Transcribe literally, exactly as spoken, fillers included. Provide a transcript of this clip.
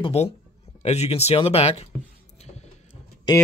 As you can see on the back.